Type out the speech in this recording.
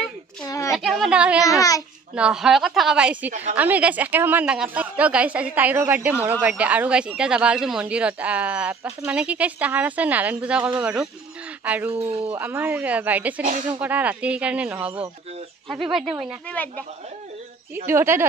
একে সমান ডাঙৰ হৈ নহয়, কথা কবা আহিছি আমি গাইছ, একে সমান ডাঙৰ। তো গাইছ, আজি তাইৰো বাৰ্থডে, মোৰো বাৰ্থডে। আৰু গাইছ, এতিয়া যাবা আছো মন্দিৰত। পাছত মানে কি গাইছ, তাহাৰ আছে নাৰায়ণ পূজা কৰিব বাৰু। আৰু আমাৰ বাৰ্থডে চেলিব্ৰেশ্যন কৰা ৰাতি, সেইকাৰণে নহ'ব। হেপী বাৰ্থডে মইনা। দুয়োটাই।